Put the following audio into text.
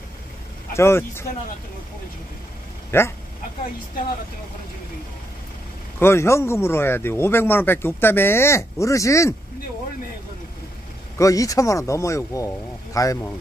아까 이스타나 같은 거 그런 식으로. 예? 아까 이스타나 같은 거 그런 식으로 된 거. 그건 현금으로 해야 돼. 500만 원 밖에 없다며, 어르신. 근데 얼마에 그거는? 그거 2천만 원 넘어요, 그거. 다 하면.